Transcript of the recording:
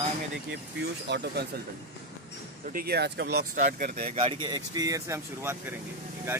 नाम है देखिए पीयूष ऑटो कंसल्टेंट। तो ठीक है, आज का ब्लॉग स्टार्ट करते हैं। गाड़ी के एक्सटीरियर से हम शुरुआत करेंगे। गाड़ी।